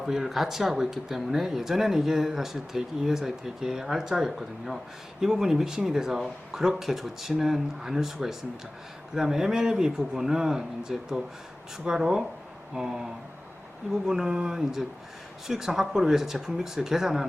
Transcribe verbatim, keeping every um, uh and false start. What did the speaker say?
를 같이 하고 있기 때문에 예전에는 이게 사실 대기, 이 회사의 대게 알짜였거든요. 이 부분이 믹싱이 돼서 그렇게 좋지는 않을 수가 있습니다. 그 다음에 MLB 부분은 이제 또 추가로 어, 이 부분은 이제 수익성 확보를 위해서 제품 믹스 계산하는.